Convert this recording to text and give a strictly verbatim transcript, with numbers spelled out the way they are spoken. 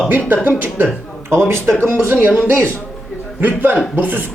Bir takım çıktı. Ama biz takımımızın yanındayız. Lütfen Bursa.